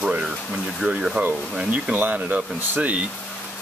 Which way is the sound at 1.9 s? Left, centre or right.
Right.